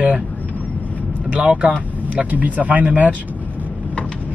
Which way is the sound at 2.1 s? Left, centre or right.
Right.